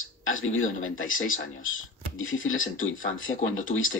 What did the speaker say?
Has vivido 96 años difíciles en tu infancia cuando tuviste